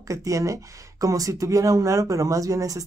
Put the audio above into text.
Que tiene, como si tuviera un aro, pero más bien es